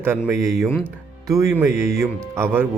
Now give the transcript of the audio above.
தன்மையையும் தூய்மையையும் அவர்.